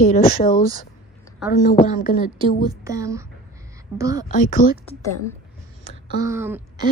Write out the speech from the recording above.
Shells. I don't know what I'm gonna do with them, but I collected them.